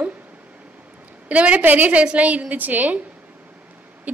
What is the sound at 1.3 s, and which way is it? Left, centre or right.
A woman's voice, centre.